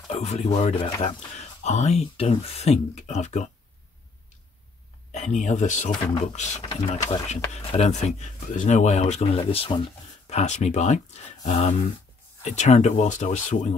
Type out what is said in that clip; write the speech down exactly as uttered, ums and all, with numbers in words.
Overly worried about that. I don't think I've got any other Sovereign books in my collection. I don't think, but there's no way I was gonna let this one pass me by. Um, it turned up whilst I was sorting